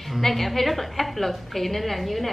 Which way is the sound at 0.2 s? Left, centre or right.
Centre.